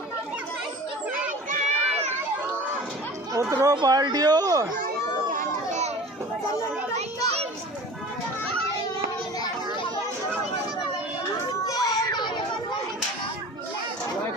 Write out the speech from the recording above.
उतरो बाल्टियो।